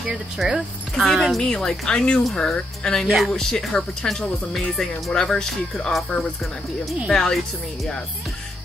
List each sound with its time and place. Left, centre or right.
0.1 s speech: centre
1.4 s speech: centre